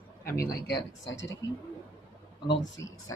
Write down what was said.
I mean, I get excited again. Well, not say excited.